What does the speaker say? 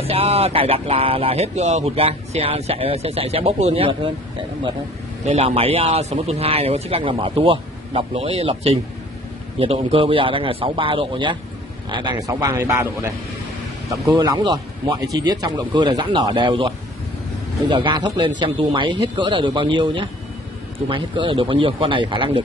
Sẽ cài đặt là hết hụt ga, xe chạy sẽ bốc luôn nhé. Mượt hơn, chạy nó mượt hơn. Đây là máy Smart Tool 2 này có chức năng là mở tua, đọc lỗi lập trình. Nhiệt độ động cơ bây giờ đang là 63 độ nhé. Đấy, đang là 63 23 độ này. Động cơ nóng rồi, mọi chi tiết trong động cơ là giãn nở đều rồi. Bây giờ ga thốc lên xem tua máy hết cỡ là được bao nhiêu nhé. Tua máy hết cỡ là được bao nhiêu. Con này khả năng được.